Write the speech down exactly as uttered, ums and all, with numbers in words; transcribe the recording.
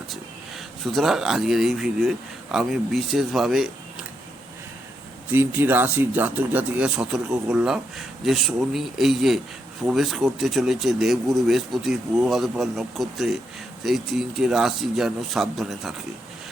আছে। সুতরাং আজকের এই ভিডিওয়ে আমি বিশেষভাবে তিনটি রাশির জাতক জাতিকে সতর্ক করলাম যে শনি এই যে প্রবেশ করতে চলেছে দেবগুরু বৃহস্পতির পূর্ব ভাদ্রপদ নক্ষত্রে, সেই তিনটি রাশি যেন সাবধানে থাকে।